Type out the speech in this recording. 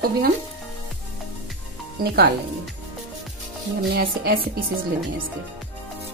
को भी हम निकाल लेंगे। ये हमने ऐसे ऐसे पीसेस लेने हैं इसके।